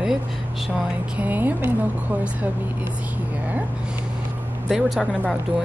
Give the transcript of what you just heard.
Sean came, and of course hubby is here. They were talking about doing